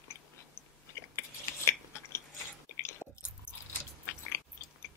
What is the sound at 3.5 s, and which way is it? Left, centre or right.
Chewing, centre.